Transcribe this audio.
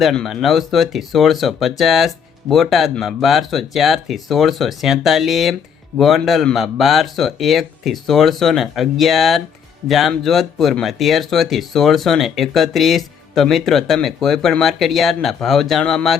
900થી 1650, બોટાદમાં 1204થી 1647, ગોંડલમાં 1201થી 1611, જામજોધપુરમાં 1300થી 1631. તો મિત્રો, તમે કોઈ પણ માર્કેટ યાર્ડના ભાવ જાણવા માંગતા